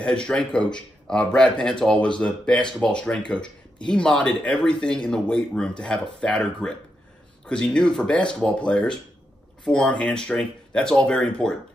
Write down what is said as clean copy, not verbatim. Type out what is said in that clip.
Head strength coach, Brad Pantall, was the basketball strength coach. He modded everything in the weight room to have a fatter grip because he knew for basketball players, forearm, hand strength, that's all very important.